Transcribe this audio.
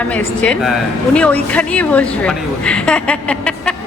এসছেন, হ্যাঁ। উনি ওইখানেই বসবেন। ওখানেই বসবেন।